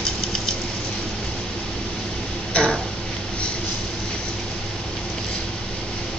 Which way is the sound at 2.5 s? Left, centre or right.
Left.